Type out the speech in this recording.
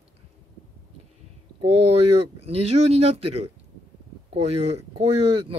こういう二重になってる、こういうの。